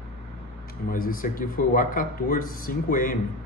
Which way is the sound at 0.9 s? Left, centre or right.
Left.